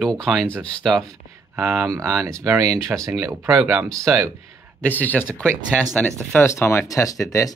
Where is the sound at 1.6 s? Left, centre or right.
Right.